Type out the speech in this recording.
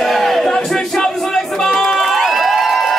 Dankeschön, ciao, bis zum nächsten Mal!